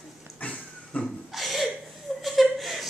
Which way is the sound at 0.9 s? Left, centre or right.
Left.